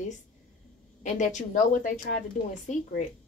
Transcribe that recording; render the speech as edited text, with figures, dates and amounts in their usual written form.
And that you know what they tried to do in secret.